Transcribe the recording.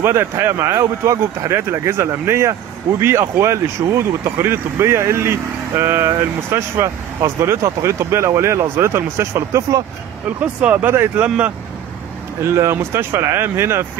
وبدات التحقيق معاه وبتواجهه بتحريات الأجهزة الأمنية وباقوال الشهود وبالتقارير الطبية اللي المستشفى اصدرتها، التقارير الطبية الأولية اللي اصدرتها المستشفى للطفله. القصة بدات لما المستشفى العام هنا في